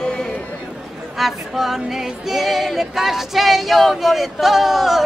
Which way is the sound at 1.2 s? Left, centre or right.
Centre.